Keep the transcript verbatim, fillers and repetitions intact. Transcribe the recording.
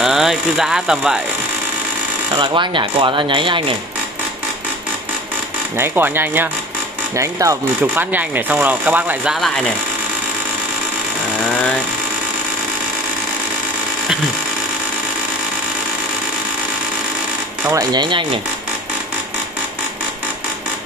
Đấy, cứ giã tầm vậy. Xong là các bác nhả cò ra nháy nhanh này. Nháy cò nhanh nhá. Nháy tầm chục phát nhanh này, xong rồi các bác lại giã lại này. Đấy. Xong lại nháy nhanh này.